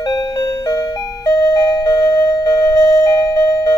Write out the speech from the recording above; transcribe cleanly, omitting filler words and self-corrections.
(no speech)